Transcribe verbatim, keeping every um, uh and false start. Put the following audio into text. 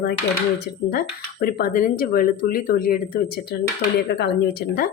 അരിഞ്ഞ് വെച്ചിട്ടുണ്ട്. ഒരു പതിനഞ്ച് വെളുത്തുള്ളി തൊലിയെടുത്ത് വെച്ചിട്ടുണ്ട്, തൊലിയൊക്കെ കളഞ്ഞ് വെച്ചിട്ടുണ്ട്.